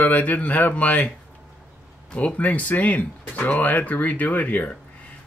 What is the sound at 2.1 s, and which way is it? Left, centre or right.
Speech, centre.